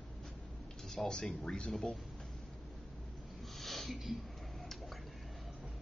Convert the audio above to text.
Does this all seem reasonable? Okay.